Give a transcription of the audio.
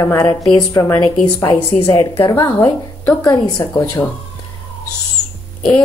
તમારા ટેસ્ટ પ્રમાણે કંઈ સ્પાઇસીસ એડ કરવા હોય તો કરી શકો છો. એ.